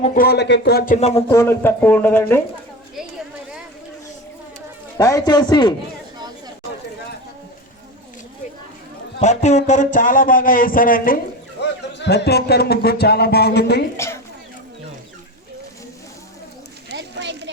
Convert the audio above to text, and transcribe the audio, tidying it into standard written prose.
ముగ్గు వాళ్ళకి ఎక్కువ, చిన్న ముగ్గు వాళ్ళకి తక్కువ ఉండదండి. దయచేసి ప్రతి ఒక్కరు చాలా బాగా వేశారండి. ప్రతి ఒక్కరు ముగ్గు చాలా బాగుంది.